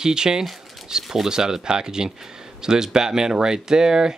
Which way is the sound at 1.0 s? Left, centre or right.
Centre.